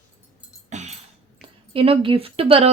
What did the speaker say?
ಏನೋ ಗಿಫ್ಟ್ ಬರೋ.